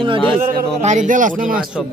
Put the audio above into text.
মাছ এবং বাইরে দেলাস না মাছ। সব।